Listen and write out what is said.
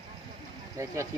ได้เจ้าที่